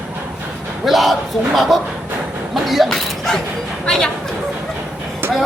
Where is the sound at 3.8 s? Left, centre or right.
Centre.